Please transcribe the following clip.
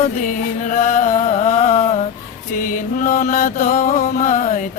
দিন রাত, চিনল না তোমায়।